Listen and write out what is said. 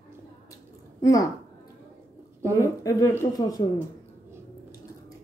না, তাহলে এটা একটা সসের।